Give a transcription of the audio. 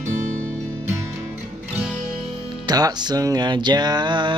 Tak sengaja.